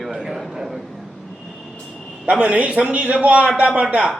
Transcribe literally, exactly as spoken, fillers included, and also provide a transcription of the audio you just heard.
તમે નહીં સમજી શકો આ આટાપાટા.